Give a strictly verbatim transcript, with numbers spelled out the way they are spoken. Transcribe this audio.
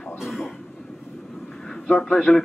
Possible. It's our pleasure.